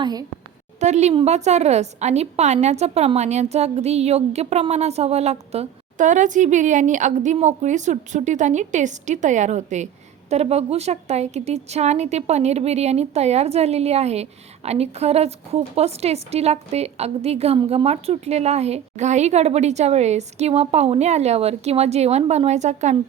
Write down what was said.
आहे. तर लिंबाचा रस आणि पाण्याचं प्रमाण यांचं अगदी योग्य प्रमाण असावं लागतं, तरच ही बिर्याणी अगदी मोकळी, सुटसुटीत आणि टेस्टी तयार होते. तर बघू शकताय किती छान इथे पनीर बिर्याणी तयार झालेली आहे आणि खरंच खूपच टेस्टी लागते. अगदी घमघमाट सुटलेला आहे. घाई गडबडीच्या वेळेस किंवा पाहुणे आल्यावर किंवा जेवण बनवायचा कंटाळा.